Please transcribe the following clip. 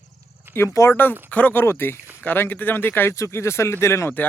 Important खरोखर होते, कारण की त्याच्यामध्ये काही चुकीचे सल्ले दिले नव्हते.